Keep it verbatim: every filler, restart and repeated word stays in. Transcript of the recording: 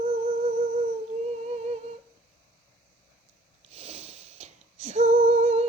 성.